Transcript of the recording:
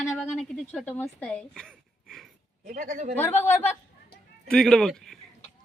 बघा ना, किती छोट मस्त आहे. वर बघ, वर बघ. तू इकडे बघ.